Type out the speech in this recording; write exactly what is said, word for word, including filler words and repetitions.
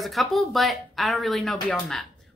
A couple, but I don't really know beyond that.